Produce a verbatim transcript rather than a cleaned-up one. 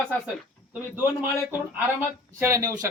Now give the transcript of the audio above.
असेल, तुम्ही दोन माळे करून आरामात शेळ्या नेऊ शकता.